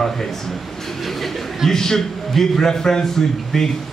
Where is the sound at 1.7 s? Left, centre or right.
Centre.